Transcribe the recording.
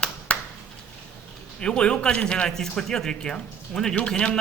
요거까지는 제가 디스코 띄워드릴게요. 오늘 요 개념만.